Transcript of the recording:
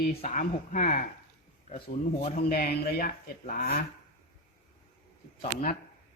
365 กระสุนหัวทองแดงระยะ 7 หลา 12 นัด